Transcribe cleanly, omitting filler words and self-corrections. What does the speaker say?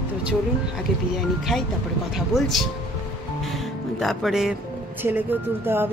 তো চলুন আগে বিরিয়ানি খাই, তারপরে কথা বলছি। তারপরে ছেলেকেও তুলতে হবে।